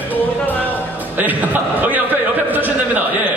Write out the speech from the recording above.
예, 여기 옆에 붙여주시면 됩니다. 예.